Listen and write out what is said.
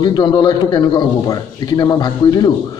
দণ্ডলেখটো কেনেকুৱা হ'ব পাৰে, এইখিনি আমাৰ ভাগ কৰি দিলোঁ।